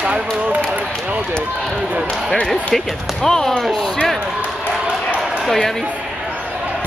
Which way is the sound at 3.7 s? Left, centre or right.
Centre.